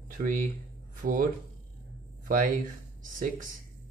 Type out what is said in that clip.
3, 4, 5, 6.